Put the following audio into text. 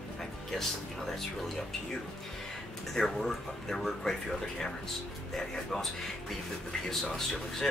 I guess, you know, that's really up to you. There were quite a few other taverns that had bones. The Piasa still exists.